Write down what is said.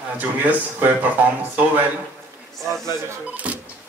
Juniors who have performed so well. Our pleasure, sir.